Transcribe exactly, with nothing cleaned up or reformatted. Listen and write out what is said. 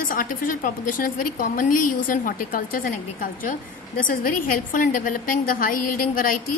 This artificial propagation is very commonly used in horticulture and agriculture. This is very helpful in developing the high yielding varieties.